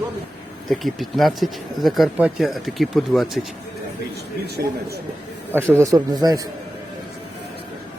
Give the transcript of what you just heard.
Такі 15 Закарпаття, а такі по 20. Більше і менше. А що за сорт, не знаєш?